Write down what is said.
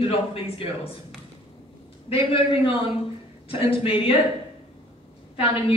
Off these girls. Then moving on to intermediate, found a new